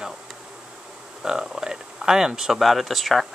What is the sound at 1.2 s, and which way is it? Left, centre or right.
Speech, centre.